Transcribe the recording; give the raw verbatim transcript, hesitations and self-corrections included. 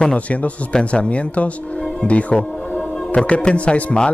Conociendo sus pensamientos, dijo: ¿Por qué pensáis mal?